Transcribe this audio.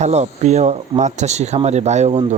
Hello প্রিয় মাছ চাষি খামারি ভাই ও বন্ধু।